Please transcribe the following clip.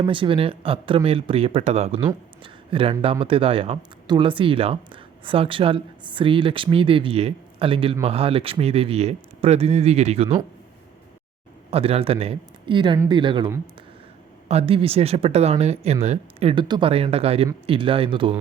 പരമശിവന് അത്രമേൽ പ്രിയപ്പെട്ടതാകുന്നു. രണ്ടാമത്തേതായ തുളസിയില സാക്ഷാൽ ശ്രീലക്ഷ്മി ദേവിയെ അല്ലെങ്കിൽ മഹാലക്ഷ്മി ദേവിയെ പ്രതിനിധീകരിക്കുന്നു. അതിനാൽ തന്നെ ഈ രണ്ട് ഇലകളും അതിവിശേഷപ്പെട്ടതാണ് എന്ന് എടുത്തു പറയേണ്ട കാര്യം ഇല്ല എന്ന് തോന്നുന്നു.